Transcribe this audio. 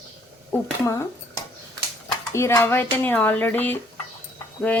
ఉప్మా. ఈ రవ్వ అయితే నేను ఆల్రెడీ.